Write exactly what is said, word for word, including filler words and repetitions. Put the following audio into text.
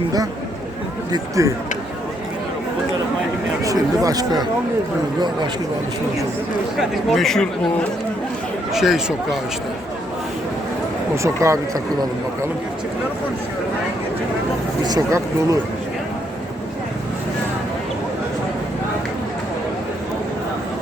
Da gitti. Şimdi başka, başka bir alışveriş oldu. Meşhur o şey sokağı işte. O sokağa bir takılalım bakalım. Bu sokak dolu.